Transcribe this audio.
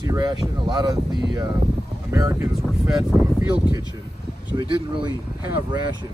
Ration. A lot of the Americans were fed from a field kitchen, so they didn't really have rations.